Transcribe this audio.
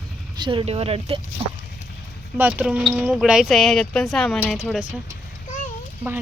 शिर्डी ओरडते. बाथरूम उघडायचं आहे, ह्याच्यात पण सामान आहे थोडंसं.